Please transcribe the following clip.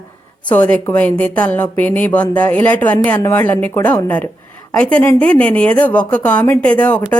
సోది ఎక్కువైంది, తలనొప్పి, నీ బొంద, ఇలాంటివన్నీ అన్నవాళ్ళన్నీ కూడా ఉన్నారు. అయితేనండి నేను ఏదో ఒక్క కామెంట్ ఏదో ఒకటో.